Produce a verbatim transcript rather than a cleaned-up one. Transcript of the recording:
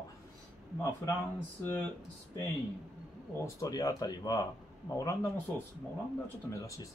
まあ、フランス、スペイン、オーストリアあたりは、まあ、オランダもそうです。まあ、オランダはちょっと珍しいです。